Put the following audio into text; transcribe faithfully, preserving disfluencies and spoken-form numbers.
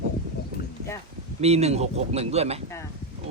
หกหนึ่ง จ้ะ มีหนึ่งหกหกหนึ่งด้วยไหม จ้ะ